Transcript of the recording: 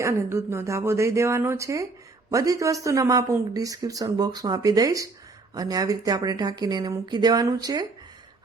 અને દૂધનો ધાબો દઈ દેવાનો છે. બધી જ વસ્તુના માપ હું ડિસ્ક્રિપ્શન બોક્સમાં આપી દઈશ. અને આવી રીતે આપણે ઢાંકીને એને મૂકી દેવાનું છે.